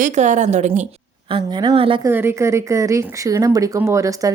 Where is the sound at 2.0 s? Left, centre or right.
Centre.